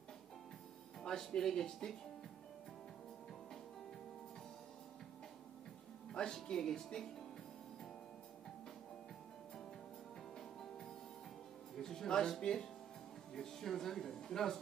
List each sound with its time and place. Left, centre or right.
1.0 s speech: centre
6.1 s speech: centre
10.3 s music: centre
12.4 s speech: centre